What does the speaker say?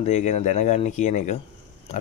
ඒ ගැන දැනගන්නේ කියන එක.